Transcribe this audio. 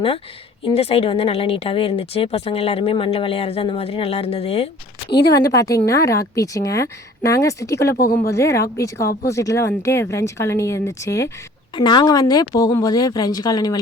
இந்த சைடு வந்து நல்லா நீட்டாகவே இருந்துச்சு. பசங்க எல்லாருமே மண்ணில் விளையாடுறது அந்த மாதிரி நல்லா இருந்தது. இது வந்து பார்த்திங்கன்னா ராக் பீச்சுங்க. நாங்கள் சிட்டிக்குள்ளே போகும்போது ராக் பீச்சுக்கு ஆப்போசிட்டில் தான் வந்துட்டு ஃப்ரெஞ்ச் காலனி இருந்துச்சு. நாங்கள் வந்து போகும்போது ஃப்ரெஞ்ச் காலனி.